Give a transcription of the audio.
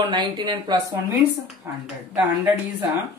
99 plus 1 means 100. The 100 is a